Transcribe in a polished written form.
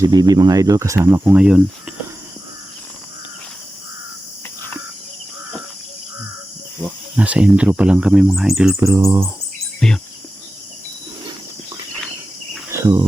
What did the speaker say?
Si Bibi mga idol, kasama ko ngayon. Nasa intro pa lang kami mga idol, pero ayun. So